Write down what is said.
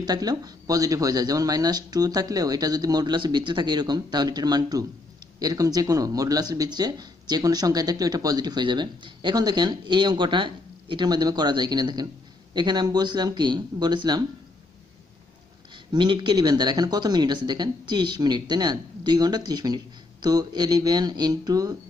থাকলেও পজিটিভ হয়ে যায়। যেমন -2 থাকলেও এটা যদি মডুলাসের ভিতরে থাকে এরকম, তাহলে এটার মান 2। এরকম যে কোনো মডুলাসের ভিতরে যে কোনো সংখ্যায় থাকলেও এটা পজিটিভ হয়ে যাবে। এখন দেখেন এই অঙ্কটা এটার মাধ্যমে করা যায় কিনা। দেখেন এখানে আমি বলছিলাম কি, বলেছিলাম মিনিটকে 11 দ্বারা, এখানে কত মিনিট আছে দেখেন 30 মিনিট, তাই না? 2 ঘন্টা 30 মিনিট। তো 11 ইন্টু